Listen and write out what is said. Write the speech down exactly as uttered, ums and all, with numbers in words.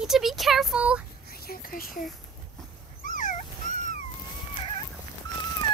Need to be careful. I can't crush her.